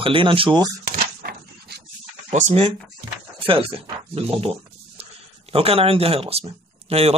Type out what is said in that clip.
خلينا نشوف رسمة ثالثة بالموضوع. لو كان عندي هاي الرسمة، هاي.